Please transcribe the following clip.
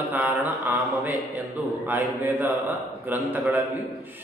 ಕಾರಣ ಆಮವೇ ಎಂದು ಆಯುರ್ವೇದ ಗ್ರಂಥಗಳಲ್ಲಿ.